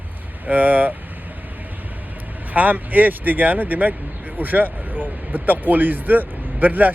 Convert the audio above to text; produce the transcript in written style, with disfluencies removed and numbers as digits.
Ham esh degani, demak, o'sha bitta qo'lingizni birlashtirib.